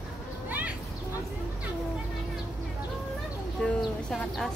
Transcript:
Tuh, sangat asri.